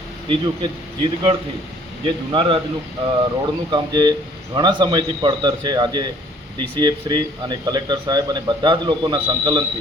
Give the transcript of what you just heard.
ત્રીજું કે જીતગઢથી જે જૂના રાજનું રોડનું કામ જે ઘણા સમયથી પડતર છે, આજે ડીસીએફ શ્રી અને કલેક્ટર સાહેબ અને બધા જ લોકોના સંકલનથી.